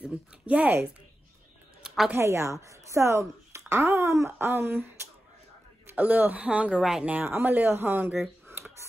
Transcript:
Yes. Okay, y'all. So I'm a little hungry right now. I'm a little hungry.